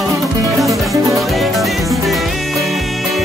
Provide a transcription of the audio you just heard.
Gracias por existir.